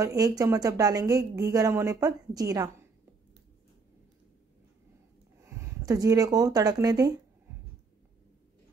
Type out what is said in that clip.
और 1 चम्मच अब डालेंगे घी गर्म होने पर जीरा। तो जीरे को तड़कने दें।